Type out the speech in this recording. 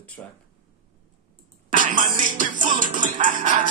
Track. My neck been full of bling.